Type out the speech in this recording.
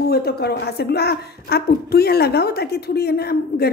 હોય તો કરો. આ સગલું આ પુઠ્ઠું અહીંયા લગાવો તાકી થોડી એને આમ.